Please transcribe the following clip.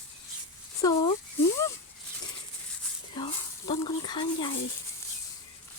สอง เดี๋ยวต้นค่อนข้างใหญ่